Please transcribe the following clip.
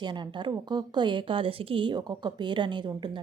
అని అంటారు. ఒక్కొక్క ఏకాదశికి ఒక్కొక్క పేరు అనేది ఉంటుంది.